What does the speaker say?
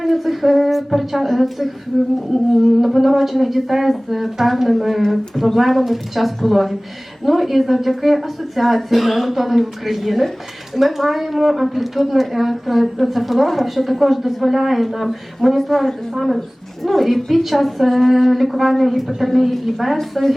Цих новонароджених дітей з певними проблемами під час пологів. Ну і завдяки Асоціації неонатологів України ми маємо амплітудний електроенцефалограф, що також дозволяє нам моніторити саме, ну, і під час лікування гіпотермії, і без.